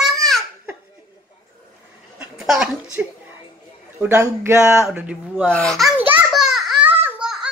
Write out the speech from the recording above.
Apaan sih? Udah enggak, udah dibuang. Enggak, bohong, bohong.